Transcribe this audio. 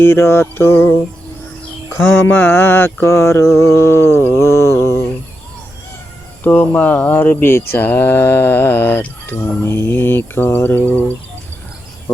অবিরত ক্ষমা করো, তোমার বিচার তুমি করো।